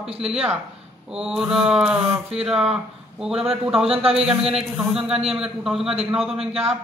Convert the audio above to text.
वापस ले लिया। और फिर वो बोले 2000 का भी है क्या? मैं नहीं 2000 का नहीं है। मैं 2000 का देखना हो तो मैं क्या आप।